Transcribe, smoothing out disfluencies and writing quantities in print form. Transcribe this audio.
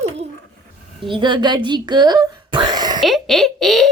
이거 가지고.